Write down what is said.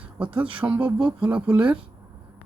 অর্থাৎ সম্ভাব্য ফলাফলের।